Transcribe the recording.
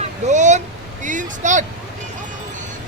2, 3, start.